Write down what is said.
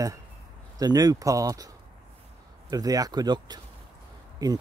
The new part of the aqueduct in